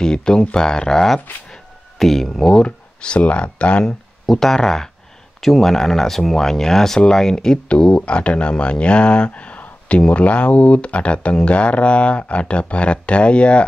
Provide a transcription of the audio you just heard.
Dihitung barat, timur, selatan, utara. Cuman anak-anak semuanya, selain itu ada namanya timur laut, ada tenggara, ada barat daya,